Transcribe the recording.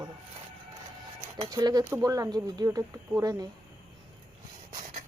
তা ছেলেকে একটু বললাম যে ভিডিওটা একটু করে নে।